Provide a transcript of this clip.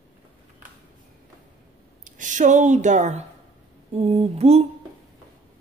Shoulder, ubu.